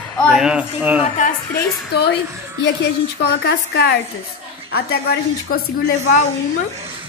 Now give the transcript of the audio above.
Ó, a gente tem que matar as três torres e aqui a gente coloca as cartas. Até agora a gente conseguiu levar uma.